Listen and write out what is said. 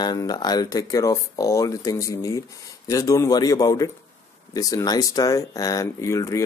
And I'll take care of all the things you need. Just don't worry about it. This is a nice tie and you'll really